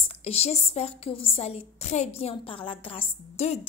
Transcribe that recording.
J'espère que vous allez très bien par la grâce de